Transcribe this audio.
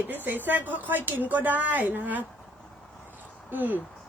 เสแสร้งค่อยๆกินก็ได้นะคะ